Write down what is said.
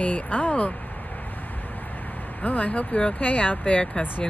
Oh, I hope you're okay out there, because, you